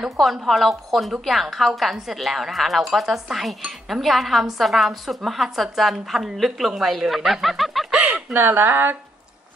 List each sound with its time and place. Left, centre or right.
0.2 s speech: centre
7.9 s a sound: right
8.4 s speech: right